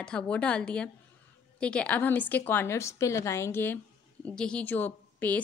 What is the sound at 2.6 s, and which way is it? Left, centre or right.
A woman's voice, left.